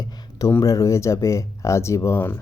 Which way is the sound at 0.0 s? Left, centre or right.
Left.